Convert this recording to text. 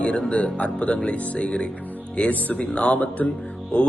இருந்து அற்புதங்களை செய்கிறீர். இயேசுவின் நாமத்தில்.